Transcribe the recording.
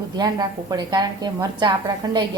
ધ્યાન રાખવું પડે, કારણ કે મરચાં આપણા ખંડાઈ ગયા.